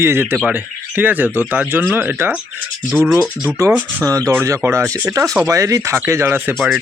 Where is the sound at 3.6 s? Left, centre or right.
Right.